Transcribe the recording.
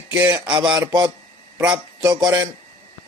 আবার পদ প্রাপ্ত করেন।